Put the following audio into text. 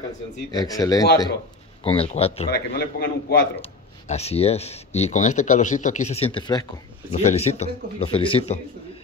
Cancioncita. Excelente. Con el 4. Con el 4. Para que no le pongan un 4. Así es. Y con este calorcito aquí se siente fresco. Lo felicito, lo felicito.